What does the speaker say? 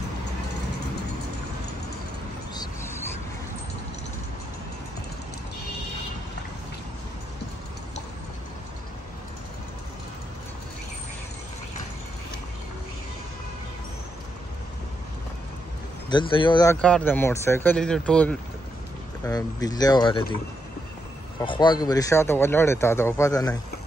دلته یو دا کار دی، موټرسایکل دي ټول بجلی والا دي، په خوا کې به شاته ولاړې تا ته پته نه.